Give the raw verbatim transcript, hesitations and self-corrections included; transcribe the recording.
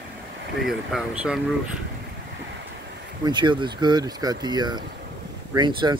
Okay, you got a power sunroof. Windshield is good. It's got the uh, rain sensor.